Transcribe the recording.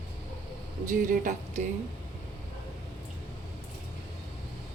जिरे टाकते.